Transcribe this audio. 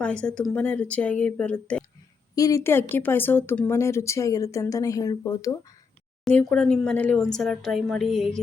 ಪಾಯಸ ತುಂಬಾ ರುಚಿಯಾಗಿ ಬರುತ್ತೆ. ಈ ರೀತಿ ಅಕ್ಕಿ ಪಾಯಸವು ತುಂಬಾ ರುಚಿಯಾಗಿರುತ್ತೆ ಅಂತಲೇ ಹೇಳ್ಬೋದು. ನೀವು ಕೂಡ ನಿಮ್ಮ ಮನೇಲಿ ಒಂದ್ಸಲ ಟ್ರೈ ಮಾಡಿ ಹೇಗೆ.